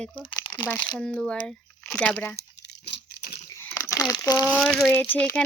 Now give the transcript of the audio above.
দেখো বাসন দুয়ার জাবরা। তারপর রয়েছে এখানে।